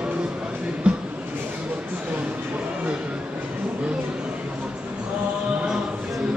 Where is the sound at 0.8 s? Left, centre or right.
Right.